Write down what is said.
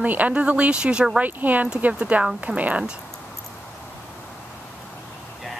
On the end of the leash, use your right hand to give the down command.